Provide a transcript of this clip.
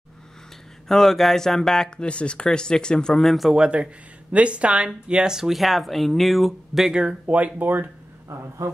Hello guys, I'm back. This is Chris Dixon from InfoWeather. This time, yes, we have a new, bigger whiteboard.